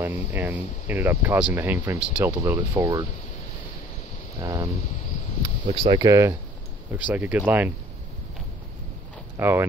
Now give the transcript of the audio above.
And ended up causing the hang frames to tilt a little bit forward. Looks like a good line. Oh, and